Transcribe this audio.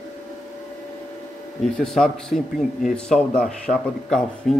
E você sabe que se soldar chapa de carro fino.